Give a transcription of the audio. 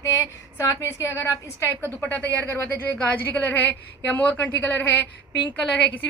हैं। साथ में इसके अगर आप इस टाइप का दुपट्टा तैयार करवाते हैं, जो एक गाजरी कलर है या मोरकंठी कलर है, पिंक कलर है, किसी।